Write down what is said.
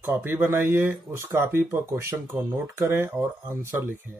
Copy बनाइए, उस copy पर क्वेश्चन को नोट करें और आंसर लिखें।